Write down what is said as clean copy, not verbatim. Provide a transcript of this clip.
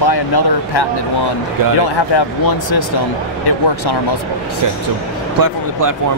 Buy another patented one. You don't have to have one system. It works on our muzzleloaders. Okay, so platform to platform.